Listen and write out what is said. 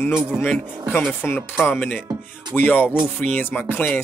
Maneuvering, coming from the prominent. We all Ruffians, my clan.